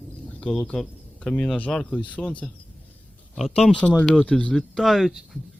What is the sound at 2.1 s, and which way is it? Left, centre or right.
Speech, left.